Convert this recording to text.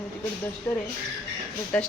तिकडे डस्टर आहे.